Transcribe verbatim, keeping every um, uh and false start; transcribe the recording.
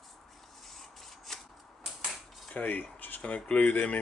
Okay, just going to glue them in.